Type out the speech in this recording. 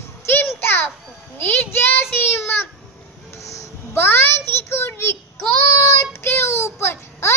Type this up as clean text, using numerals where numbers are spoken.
चिमटा फूकनी जैसी हिम्मत। बांस की कुर्सी कोट के ऊपर।